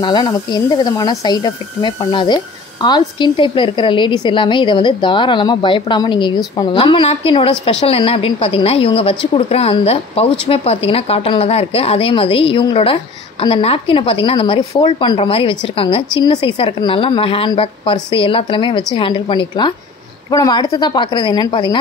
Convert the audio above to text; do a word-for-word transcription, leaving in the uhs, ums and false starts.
நமக்கு எந்த விதமான சைட் எஃபெக்ட்டுமே பண்ணாது. ஆல் ஸ்கின் டைப்பில் இருக்கிற லேடிஸ் எல்லாமே இதை வந்து தாராளமாக பயப்படாமல் நீங்கள் யூஸ் பண்ணலாம். நம்ம நாப்கினோட ஸ்பெஷல் என்ன அப்படின்னு பார்த்தீங்கன்னா, இவங்க வச்சு கொடுக்குற அந்த பவுச்சுமே பார்த்தீங்கன்னா காட்டனில் தான் இருக்குது. அதே மாதிரி இவங்களோட அந்த நாப்கினை பார்த்தீங்கன்னா அந்த மாதிரி ஃபோல்ட் பண்ணுற மாதிரி வச்சுருக்காங்க. சின்ன சைஸாக இருக்கிறனால நம்ம ஹேண்ட்பேக், பர்ஸு எல்லாத்துலேயுமே வச்சு ஹேண்டில் பண்ணிக்கலாம். இப்போ நம்ம அடுத்ததாக பார்க்குறது என்னென்னு பார்த்தீங்கன்னா,